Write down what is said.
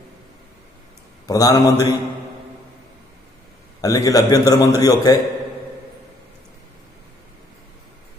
പ്രധാനമന്ത്രി അല്ലെങ്കിൽ ആഭ്യന്തരമന്ത്രിയൊക്കെ.